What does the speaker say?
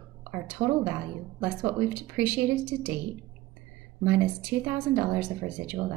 Our total value less what we've depreciated to date minus $2,000 of residual